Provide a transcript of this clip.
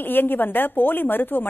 இயங்கி வந்த போலி மருத்துவமனை.